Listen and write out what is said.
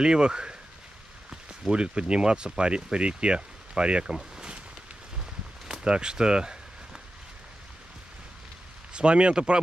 Ливах будет подниматься по реке, по рекам. Так что с момента